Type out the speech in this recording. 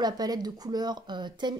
La palette de couleurs thème.